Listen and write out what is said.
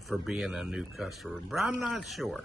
for being a new customer, but I'm not sure.